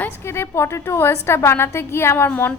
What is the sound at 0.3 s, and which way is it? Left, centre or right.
A woman's voice, left.